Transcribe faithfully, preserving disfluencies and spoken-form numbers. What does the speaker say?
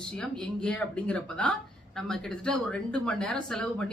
விஷயம் எங்கே அப்படிங்கிறப்பதான் நம்ம கிட்டத்தட்ட ஒரு ரெண்டு மணி நேரம் செலவு பண்ணி.